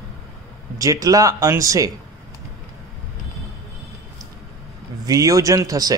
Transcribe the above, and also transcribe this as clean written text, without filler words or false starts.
જેટલા અંશે વિયોજન થશે.